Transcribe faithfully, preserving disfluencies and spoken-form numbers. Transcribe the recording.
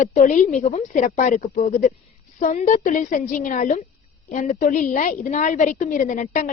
தொழில் மிகவும் சிறப்பா இருக்க போகுது. சொந்த தொழில் செஞ்சீங்கனாலும் அந்த தொழில்ல இது நாள் வரைக்கும் இருந்த நட்டங்கள்.